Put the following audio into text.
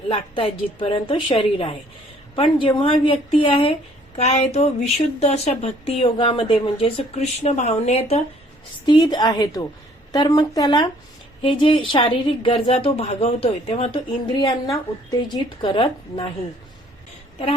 लागतायत जिथपर्यंत शरीर आहे. पण जेव्हा व्यक्ती आहे काय तो विशुद्ध अशा भक्तियोगामध्ये, म्हणजेच कृष्ण भावनेत स्थित आहे तो, तर मग त्याला हे जे शारीरिक गरजा तो भागवतोय तेव्हा तो इंद्रियांना उत्तेजित करत नाही. तर.